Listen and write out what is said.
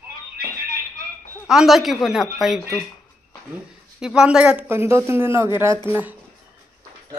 आंदा क्यों कोनी आपा इब तू? इब आंदा क्या कोनी, 2-3 दिन हो गए रात में।